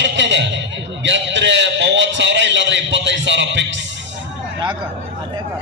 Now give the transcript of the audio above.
ಬರ್ತದೆ. ಗೆದ್ರೆ 30,000, ಇಲ್ಲಾಂದ್ರೆ 25,000 ಫಿಕ್ಸ್. ಯಾಕ?